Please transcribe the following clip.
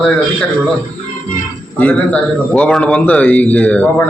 ಅಧಿಕಾರಿಗಳು ಅದರಿಂದ ಆಗಿರೋದು. ಓಬಣ್ಣ ಬಂದು ಈಗ. ಓಬಣ್ಣ.